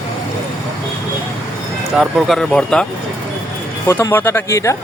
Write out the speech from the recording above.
চার প্রকারের ভর্তা। প্রথম ভর্তাটা কি এটা?